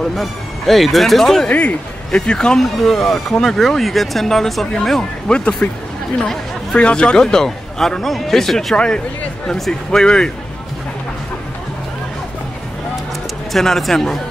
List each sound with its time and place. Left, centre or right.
0.1 s speech: centre
1.5 s speech: left
2.1 s speech: centre
5.3 s speech: centre
8.7 s speech: centre
13.5 s speech: centre